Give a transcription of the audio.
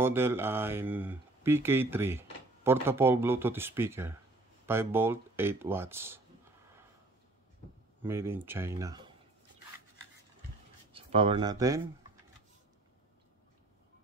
Model ay PK3 Portable Bluetooth Speaker, 5 volt 8 watts. Made in China. So, power natin.